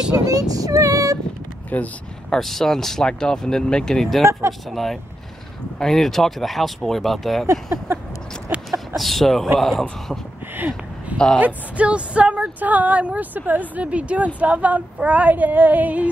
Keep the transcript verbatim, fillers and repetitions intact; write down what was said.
I can eat shrimp. Because our son slacked off and didn't make any dinner for us tonight. I need to talk to the houseboy about that. So, um, uh, it's still summertime. We're supposed to be doing stuff on Fridays.